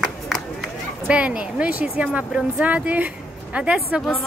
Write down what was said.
Bene, noi ci siamo abbronzate. Adesso possiamo.